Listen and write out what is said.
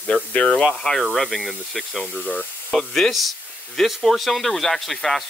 They're a lot higher revving than the 6 cylinders are. So this 4-cylinder was actually faster.